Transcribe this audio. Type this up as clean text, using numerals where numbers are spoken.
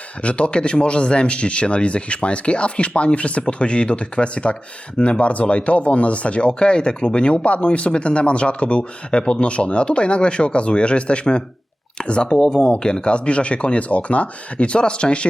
Że to kiedyś może zemścić się na lidze hiszpańskiej, a w Hiszpanii wszyscy podchodzili do tych kwestii tak bardzo lajtowo, na zasadzie okej, te kluby nie upadną i w sumie ten temat rzadko był podnoszony. A tutaj nagle się okazuje, że jesteśmy za połową okienka, zbliża się koniec okna i coraz częściej